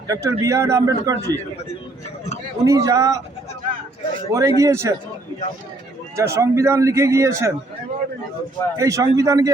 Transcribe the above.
Doctor B.R.. আম্বেদকরজি উনি যা করে গিয়েছেন, যা সংবিধান লিখে গিয়েছেন, এই সংবিধানকে।